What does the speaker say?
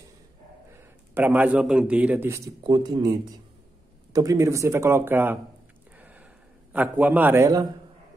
Para mais uma bandeira deste continente. Então primeiro você vai colocar a cor amarela.